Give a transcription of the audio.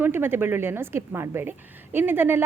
ಶುಂಠಿ ಮತ್ತು ಬೆಳ್ಳುಳ್ಳಿಯನ್ನು ಸ್ಕಿಪ್ ಮಾಡಬೇಡಿ. ಇನ್ನು ಇದನ್ನೆಲ್ಲ.